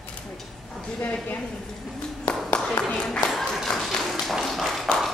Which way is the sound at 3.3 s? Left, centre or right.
Centre.